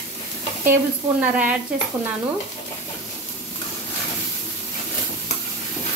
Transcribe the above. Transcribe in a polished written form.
Table స్పూన్నర add చేసుకున్నాను.